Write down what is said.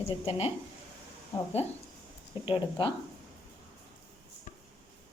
ഇതിൽ തന്നെ നമുക്ക് ഇട്ടുകൊടുക്കാം.